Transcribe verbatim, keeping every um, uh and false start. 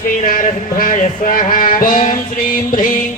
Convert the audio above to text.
నారసింహాయ స్వాహ. ఓం శ్రీం హ్రీం.